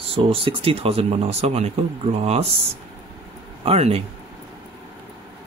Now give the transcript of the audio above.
सो 60,000 बनाउँछ भनेको gross earning.